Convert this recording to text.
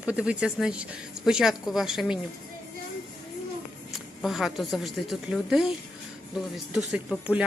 Подивіться, значить, спочатку ваше меню. Багато завжди тут людей. Досить популярно.